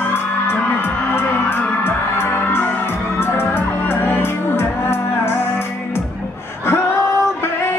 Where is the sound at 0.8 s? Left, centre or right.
Left.